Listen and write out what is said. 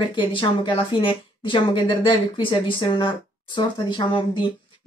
Perché diciamo che alla fine, diciamo che Daredevil qui si è visto in una sorta, diciamo, di